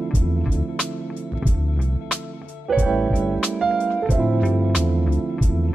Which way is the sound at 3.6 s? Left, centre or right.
Centre.